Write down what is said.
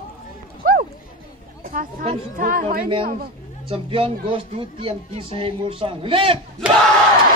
Open Football Tournament champion goes to TMT Sahei Molsang. Vive!